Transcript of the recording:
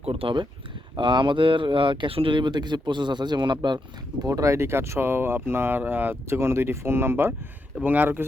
করতে হবে। আমাদের ক্যাশ অন ডেলিভারিতে কিছু প্রসেস আছে, যেমন আপনার voter ID card সহ আপনার যে কোনো দুইটি ফোন নাম্বার এবং আরও কিছু।